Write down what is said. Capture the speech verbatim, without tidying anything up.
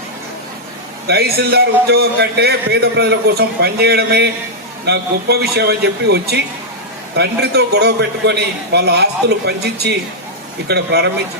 తహసీల్దార్ ఉద్యోగం కంటే పేద ప్రజల కోసం పనిచేయడమే నా గొప్ప విషయం అని చెప్పి వచ్చి, తండ్రితో గొడవ పెట్టుకొని వాళ్ళ ఆస్తులు పంచిచ్చి ఇక్కడ ప్రారంభించి.